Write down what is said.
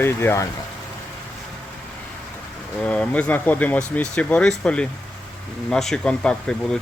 Ідеально. Ми знаходимося в місті Борисполі. Наші контакти будуть.